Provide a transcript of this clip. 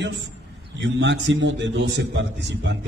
Y un máximo de 12 participantes.